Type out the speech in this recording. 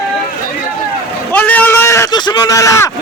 অলি আল্লাহের দুশ্মনেরা।